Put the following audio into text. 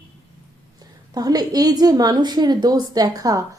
তাহলে এই যে মানুষের দোষ দেখা,